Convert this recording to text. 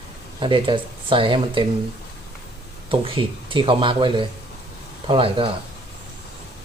ถ้าเดี๋ยวจะใส่ให้มันเต็ม ตรงขีดที่เขา mark ไว้เลย เท่าไหร่ก็